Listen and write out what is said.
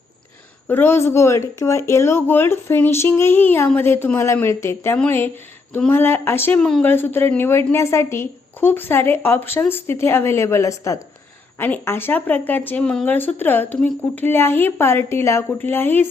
Rose gold किंवा yellow gold फिनिशिंगही यामध्ये तुम्हाला मिळते. त्यामुळे तुम्हाला असे मंगळसूत्र निवडण्यासाठी खूप सारे ऑप्शन्स तिथे अवेलेबल असतात आणि अशा प्रकारचे मंगळसूत्र तुम्ही कुठल्याही पार्टीला, कुठल्याही